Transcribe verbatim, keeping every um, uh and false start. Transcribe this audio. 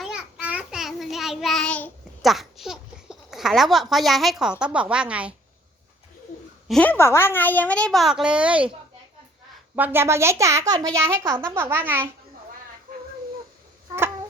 อยากตาแสงคนใหญ่ไป จ้ะค่ะแล้วพอยายให้ของต้องบอกว่าไง บอกว่าไงยังไม่ได้บอกเลย บอกอย่าบอกยายจ๋าก่อนพอยายให้ของต้องบอกว่าไง